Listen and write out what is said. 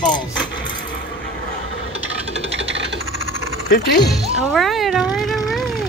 Balls. 15? All right, all right, all right.